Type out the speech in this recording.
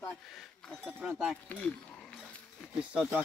Essa planta aqui, o pessoal tá.